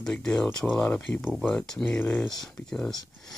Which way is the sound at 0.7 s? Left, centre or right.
Centre.